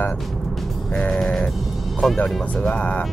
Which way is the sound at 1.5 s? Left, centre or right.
Centre.